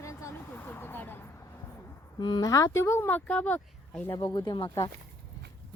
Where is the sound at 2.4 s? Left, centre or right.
Left.